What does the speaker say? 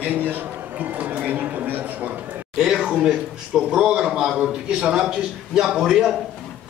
Του πρωτογενή τομέα της χώρας. Έχουμε στο πρόγραμμα αγροτικής ανάπτυξης μια πορεία.